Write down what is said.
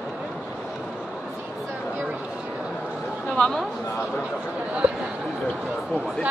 ¿Nos vamos?